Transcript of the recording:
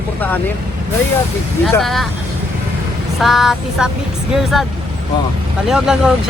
Suportaan ni. Kaya Sa Tisa Mix Gear sad. Oh. Palihog lang ko.